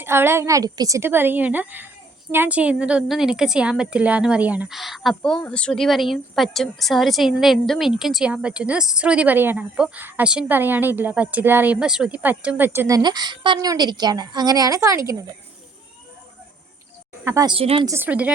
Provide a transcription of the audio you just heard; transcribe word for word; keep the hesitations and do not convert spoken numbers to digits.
അവളെ അങ്ങനെ അടുപ്പിച്ചിട്ട് പറയുകയാണ്, ഞാൻ ചെയ്യുന്നതൊന്നും നിനക്ക് ചെയ്യാൻ പറ്റില്ല എന്ന് പറയുകയാണ്. അപ്പോൾ ശ്രുതി പറയും, പറ്റും, സാറ് ചെയ്യുന്നത് എന്തും എനിക്കും ചെയ്യാൻ പറ്റുമെന്ന് ശ്രുതി പറയുകയാണ്. അപ്പോൾ അശ്വിൻ പറയുകയാണ്, ഇല്ല പറ്റില്ല പറയുമ്പോൾ ശ്രുതി പറ്റും പറ്റും തന്നെ പറഞ്ഞുകൊണ്ടിരിക്കുകയാണ്. അങ്ങനെയാണ് കാണിക്കുന്നത്. അപ്പോൾ അശ്വിനാണെന്ന് ശ്രുതിയുടെ.